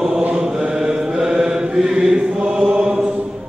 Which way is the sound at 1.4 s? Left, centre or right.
Centre.